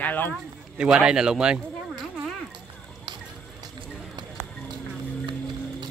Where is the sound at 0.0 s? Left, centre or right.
Left.